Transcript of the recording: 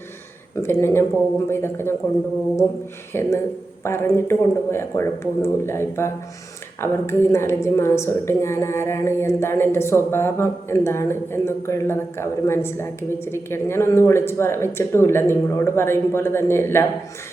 പിന്നെ ഞാൻ പോകുമ്പോൾ ഇതൊക്കെ ഞാൻ കൊണ്ടുപോകും എന്ന് പറഞ്ഞിട്ട് കൊണ്ടുപോയാൽ കുഴപ്പമൊന്നുമില്ല. ഇപ്പം അവർക്ക് ഈ 4-5 മാസമായിട്ട് ഞാൻ ആരാണ്, എന്താണ് എന്റെ സ്വഭാവം എന്താണ് എന്നൊക്കെ ഉള്ളതൊക്കെ അവർ മനസ്സിലാക്കി വെച്ചിരിക്കുകയാണ്. ഞാനൊന്നും ഒളിച്ച് വെച്ചിട്ടുമില്ല. നിങ്ങളോട് പറയും പോലെ തന്നെ എല്ലാം.